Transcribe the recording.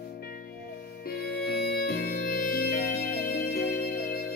(no speech)